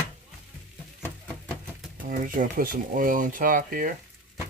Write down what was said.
I'm just going to put some oil on top here.